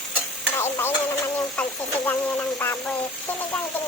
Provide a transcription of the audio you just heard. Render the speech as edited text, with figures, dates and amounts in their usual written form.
Para ibahin nyo naman yung pagsisigang nyo ng baboy. Sinigang din.